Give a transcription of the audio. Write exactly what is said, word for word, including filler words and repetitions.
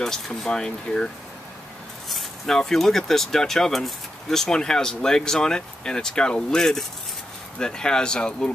Just combined here. Now if you look at this Dutch oven, this one has legs on it and it's got a lid that has a little